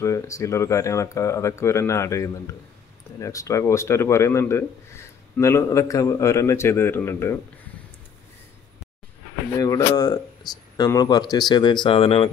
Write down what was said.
Sealer കാര്യങ്ങളൊക്കെ അതൊക്കെ ഇവർ തന്നെ ആഡ് ചെയ്യുന്നുണ്ട്. അതിന് എക്സ്ട്രാ കോസ്റ്റ് അവർ പറയുന്നുണ്ട്, എന്നാലും അതൊക്കെ അവർ തന്നെ ചെയ്ത് തരുന്നുണ്ട്. പിന്നെ ഇവിടെ നമ്മൾ പർച്ചേസ് ചെയ്ത സാധനങ്ങളൊക്കെ.